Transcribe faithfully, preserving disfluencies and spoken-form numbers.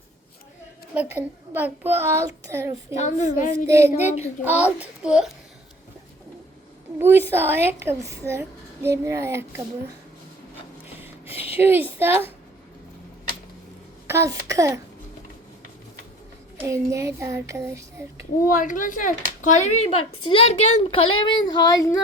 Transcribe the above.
Bakın bak bu alt tarafı Tamam, dur, ben Yusuf videoyu devam D'nin ediyorum. Alt bu. Bu ise ayakkabısı. Demir ayakkabı. Şu ise kaskı. E, nerede arkadaşlar? Oo arkadaşlar, kalemi bak silerken kalemin haline.